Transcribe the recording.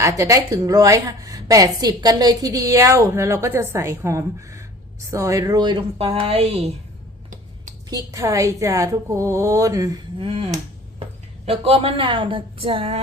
อาจจะได้ถึง180กันเลยทีเดียว แล้วเราก็จะใส่หอม ซอยโรยลงไป พริกไทยจ้าทุกคน แล้วก็มะนาวนะจ๊ะ